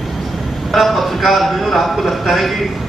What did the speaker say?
आप पत्रकार हैं और आपको लगता है कि।